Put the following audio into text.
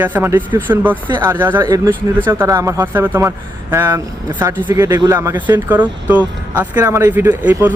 আছে আমার ডিসক্রিপশন বক্সে। আর যারা যারা এডমিশন নিতে চাও তারা আমার হোয়াটসঅ্যাপে তোমার সার্টিফিকেট এগুলো আমাকে সেন্ড করো। তো আজকের আমার এই ভিডিও এই পর্যন্ত।